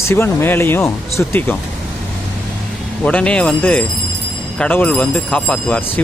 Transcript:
சிவன் மேலேயும் சுற்றிக்கும். உடனே கடவுள் காப்பாற்றுவார்.